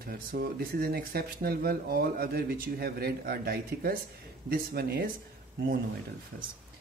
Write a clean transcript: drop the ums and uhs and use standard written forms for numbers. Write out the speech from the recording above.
So this is an exceptional one. All other which you have read are dithecous. This one is monoadelphous.